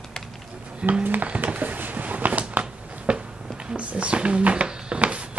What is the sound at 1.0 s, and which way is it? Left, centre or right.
Speech, right.